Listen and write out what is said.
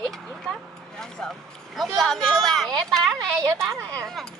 Dĩa 8. Múc cơm dĩa thứ ba. Dĩa 8 nè, dĩa 8 nè.